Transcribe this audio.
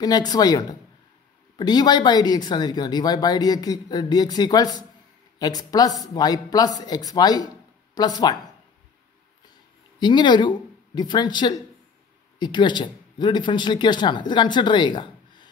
പിന്നെ X Y ഉണ്ട്. ഇപ്പോൾ dy by dx തന്നിരിക്കുന്നത് dy by dx equals x plus y plus xy plus 1. ഇങ്ങനെ ഒരു ഡിഫറൻഷ്യൽ ഇക്വേഷൻ, ഇതൊരു ഡിഫറൻഷ്യൽ ഇക്വേഷനാണ്. ഇത് കൺസിഡർ ചെയ്യുക.